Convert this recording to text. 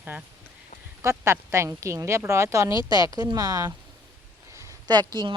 ค่ะ ก็ตัดแต่งกิ่งเรียบร้อยตอนนี้แตกขึ้นมา แตกกิ่ง